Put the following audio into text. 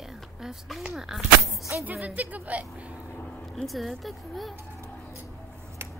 Yeah, I have something in my eye. Into the thick of it. Into the thick of it.